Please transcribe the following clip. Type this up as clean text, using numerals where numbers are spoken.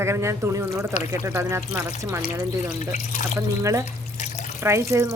പകരം ഞാൻ തുണി ഒന്നുകൂടെ തുടക്കട്ടെ കേട്ടോ. അതിനകത്ത് നിറച്ച് മഞ്ഞളിന്റെ ഇതുണ്ട്. അപ്പം നിങ്ങൾ ട്രൈ ചെയ്ത്.